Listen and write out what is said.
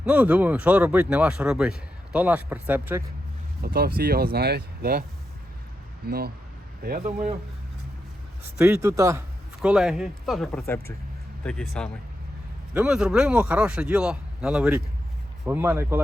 Ну, думаю, що робити, нема що робити. То наш прицепчик, ото всі його знають, да? Ну, та я думаю, стоїть тут в колеги, теж прицепчик такий самий. Думаю, зроблю йому хороше діло на Новий рік. Бо в мене колега.